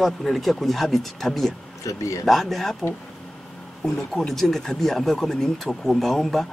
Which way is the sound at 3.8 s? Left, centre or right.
Centre.